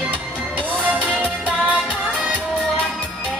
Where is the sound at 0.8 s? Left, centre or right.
Right.